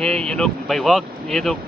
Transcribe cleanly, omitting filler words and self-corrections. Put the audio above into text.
है, ये लोग बाई वॉक ये लोग।